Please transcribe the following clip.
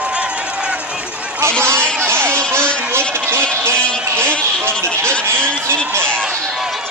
Number 8, Tyler Burton with the touchdown catch from the Trip Harrington pass.